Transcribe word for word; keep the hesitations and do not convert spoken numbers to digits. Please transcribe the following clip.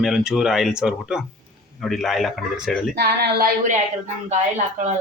ಮೇಲೆ ಒಂಚೂರು ಆಯಿಲ್ ಸವರ್ಬಿಟ್ಟು ನೋಡಿ, ಇಲ್ಲಿ ಆಯಿಲ್ ಹಾಕೊಂಡಿದ್ದಾರೆ ಸೈಡಲ್ಲಿ. ನಾನಲ್ಲ, ಇವ್ರೇ ಹಾಕಿರೋದು. ನಂಗೆ ಆಯಿಲ್ ಹಾಕೊಳ್ಳಲ್ಲ.